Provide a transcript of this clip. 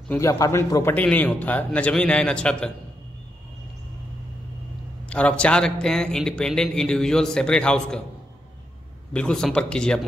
क्योंकि apartment property नहीं होता है, न ज़मीन है न छत है। और आप चाह रखते हैं independent individual separate house का, बिल्कुल संपर्क कीजिए आप।